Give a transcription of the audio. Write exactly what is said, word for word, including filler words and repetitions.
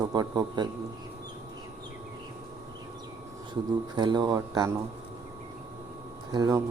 টোপে শুধু ফেলো আর টানো, ফেলো।